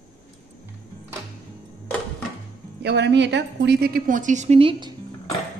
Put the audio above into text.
এবার আমি এটা 20 থেকে 25 মিনিট।